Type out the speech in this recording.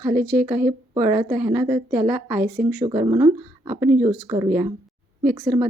खाली जे काही पळत आहे ना, तर त्याला आयसिंग शुगर म्हणून आपण यूज करूया. मिक्सरमध्ये.